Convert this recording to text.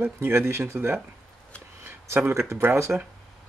New addition to that. Let's have a look at the browser.